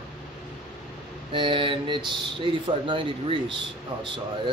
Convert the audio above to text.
And it's 85, 90 degrees outside.